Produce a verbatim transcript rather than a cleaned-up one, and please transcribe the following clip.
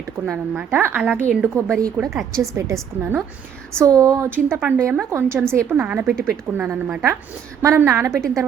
పెట్టుకున్నాను అనమాట. అలాగే ఎండు కొబ్బరి కూడా కట్ చేసి పెట్టేసుకున్నాను. సో చింతపండు ఏమో కొంచెం సేపు నానబెట్టి పెట్టుకున్నాను అనమాట. మనం నానబెట్టిన తర్వాత.